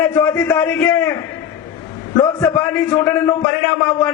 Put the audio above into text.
ચોથી તારીખે લોકસભાની ચૂંટણીનું પરિણામ આવવાનું.